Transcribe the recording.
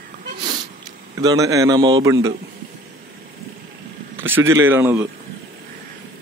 ഇതാണ് ഏനാമാവ് ബണ്ട്, തൃശ്ശൂർ ജില്ലയിലാണത്.